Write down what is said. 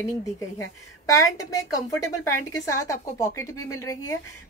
Lining दी गई है। Pant में कंफर्टेबल पैंट के साथ आपको पॉकेट भी मिल रही है।